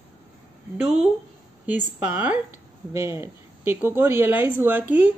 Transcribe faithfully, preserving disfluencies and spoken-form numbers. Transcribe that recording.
Do his part well. टेको को realise हुआ कि।